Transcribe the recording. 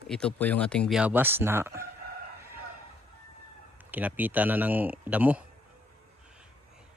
Ito po yung ating biyabas na kinapita na ng damo.